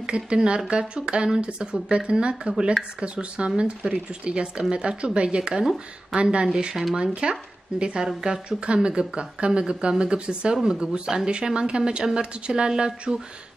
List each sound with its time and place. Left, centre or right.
0.0 s speech: right
6.7 s speech: centre
7.0 s speech: right
10.6 s speech: right